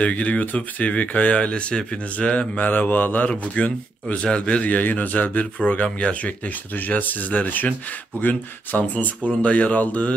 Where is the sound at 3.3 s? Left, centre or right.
Left.